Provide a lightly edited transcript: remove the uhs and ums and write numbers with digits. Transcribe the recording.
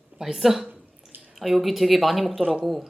맛있어? 아, 여기 되게 많이 먹더라고.